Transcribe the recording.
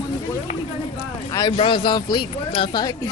Eyebrows on fleek. The fuck?